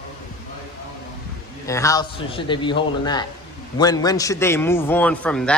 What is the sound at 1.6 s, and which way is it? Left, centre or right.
A man's voice, centre.